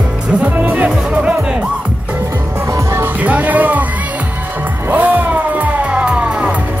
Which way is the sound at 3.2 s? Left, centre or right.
Right.